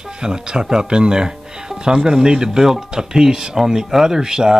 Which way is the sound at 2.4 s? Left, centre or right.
Centre.